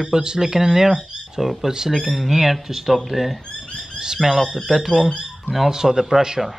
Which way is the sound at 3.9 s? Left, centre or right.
Centre.